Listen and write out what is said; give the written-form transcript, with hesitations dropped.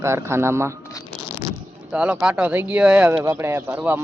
કારખાનામાં. તો હાલો, કાંટો થઈ ગયો હે, હવે આપણે ભરવા.